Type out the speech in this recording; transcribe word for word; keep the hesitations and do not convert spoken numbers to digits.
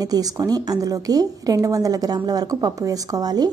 తీసుకొని అందులోకి రెండు వందల గ్రాముల వరకు పప్పు వేసుకోవాలి.